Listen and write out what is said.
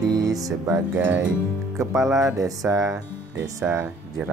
Sebagai Kepala Desa Desa.